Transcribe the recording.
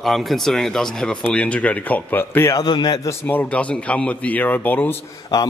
Considering it doesn't have a fully integrated cockpit. But yeah, other than that, this model doesn't come with the Aerobottles.